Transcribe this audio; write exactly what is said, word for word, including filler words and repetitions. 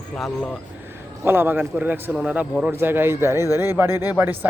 লাল কলা বাগান করে রাখছেন ওনারা, বড় জায়গায়। দেন এই দেন, এই বাড়ির এই বাড়ির।